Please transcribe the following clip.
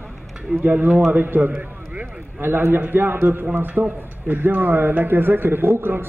Également avec à l'arrière-garde pour l'instant, eh bien, la casaque de Brooke.